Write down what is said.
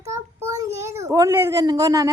Phone లేదు. Phone లేదు కానీ ఇంకో నాన్న.